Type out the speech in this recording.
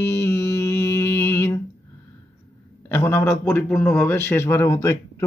এখন আমরা পরিপূর্ণভাবে শেষবারের মতো একটু।